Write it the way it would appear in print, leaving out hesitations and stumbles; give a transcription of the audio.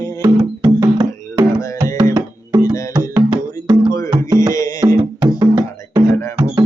வல்லவரே உம் நிழலில் புரிந்து கொள்கிறேன். அடைக்கலமும்.